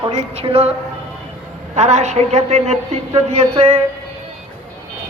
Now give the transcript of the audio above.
শরিক ছিল, তারা সেইটাতে নেতৃত্ব দিয়েছে।